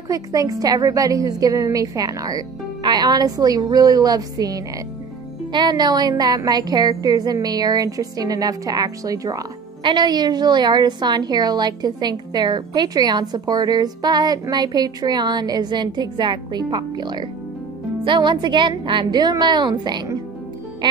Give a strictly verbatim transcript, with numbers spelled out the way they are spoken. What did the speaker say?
Quick thanks to everybody who's given me fan art. I honestly really love seeing it. And knowing that my characters and me are interesting enough to actually draw. I know usually artists on here like to thank their Patreon supporters, but my Patreon isn't exactly popular. So once again, I'm doing my own thing.